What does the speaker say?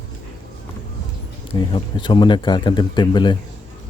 นี่ครับไปชมบรรยากาศกันเต็มๆไปเลย